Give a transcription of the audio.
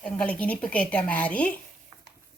எங்களுக்கு இனிப்புக்கு ஏற்ற மாதிரி.